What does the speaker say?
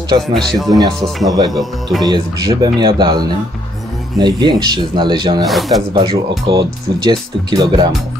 Czas na siedzunia sosnowego, który jest grzybem jadalnym. Największy znaleziony okaz ważył około 20 kg.